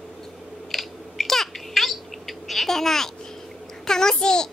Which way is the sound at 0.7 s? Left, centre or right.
Centre.